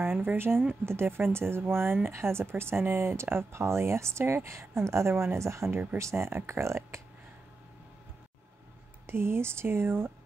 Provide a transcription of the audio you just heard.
Version. The difference is one has a percentage of polyester and the other one is 100% acrylic. These two